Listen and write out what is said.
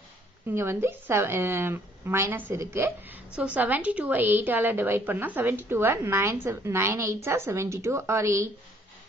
இங்கே வந்து மைனஸ் இருக்குது. ஸோ 72வை 8ஆல் டிவைட் பண்ணால் 72வை 9 8 are 72 or 8.